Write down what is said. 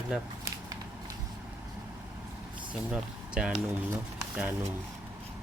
ครับ สำหรับจาหนุ่มเนาะจาหนุ่ม